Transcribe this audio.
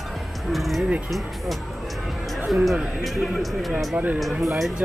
এই দেখি, ও সুন্দর, এটি রাবারের লাইট।